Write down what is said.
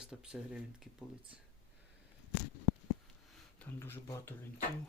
150 гривень такі полиці. Там дуже багато винтів.